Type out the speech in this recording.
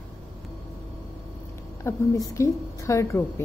अब हम इसकी थर्ड रो पे।